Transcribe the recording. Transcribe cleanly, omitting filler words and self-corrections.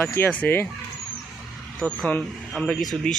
বাকি আছে ততক্ষণ আমরা কিছু দৃশ্য।